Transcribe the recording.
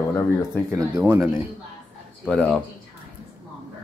Whatever you're thinking of doing to me. But.